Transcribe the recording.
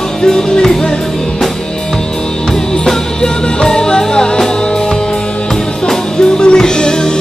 To believe in. Give me something to believe in. Give me something to believe in.